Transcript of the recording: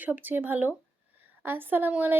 সবচেয়ে ভালো। আসসালামু আলাইকুম।